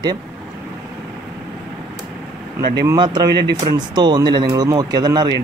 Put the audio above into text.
Dim അത്ര വലിയ difference തോന്നുന്നില്ല, നിങ്ങൾ നോക്കിയാൽ തന്നെ അറിയാം.